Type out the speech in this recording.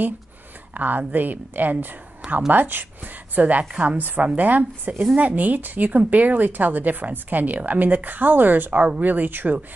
And how much. So that comes from them. So isn't that neat? You can barely tell the difference, can you? I mean, the colors are really true.